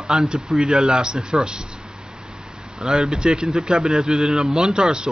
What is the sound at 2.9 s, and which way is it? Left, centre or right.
Speech, centre.